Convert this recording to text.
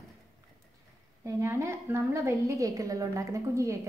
നമ്മൾ വലിയ കേക്കല്ലല്ലോ ഉണ്ടാക്കുന്നത്, കുഞ്ഞു കേക്ക്.